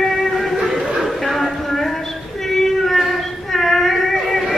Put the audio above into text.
God bless the USA.